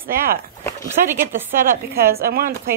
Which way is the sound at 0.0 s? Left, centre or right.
Right.